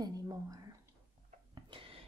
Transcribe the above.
Anymore.